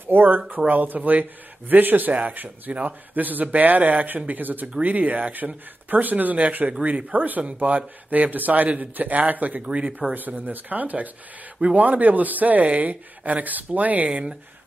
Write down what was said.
Or, correlatively, vicious actions. You know, this is a bad action because it's a greedy action. The person isn't actually a greedy person, but they have decided to act like a greedy person in this context. We want to be able to say and explain